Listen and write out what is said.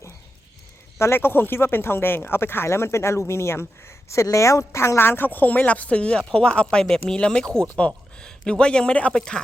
ตอนแรกก็คงคิดว่าเป็นทองแดง เอาไปขายแล้วมันเป็นอลูมิเนียม เสร็จแล้วทางร้านเขาคงไม่รับซื้ออะเพราะว่าเอาไปแบบนี้แล้วไม่ขูดออก หรือว่ายังไม่ได้เอาไปขาย